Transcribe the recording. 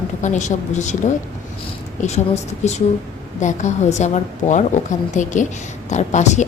টোকান এসব বসেছিল। এই সমস্ত কিছু দেখা হয়ে যাওয়ার পর ওখান থেকে তার পাশেই।